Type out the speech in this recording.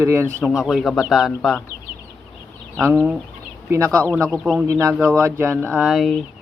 Experience nung ako'y kabataan pa. Ang pinakauna ko pong ginagawa dyan ay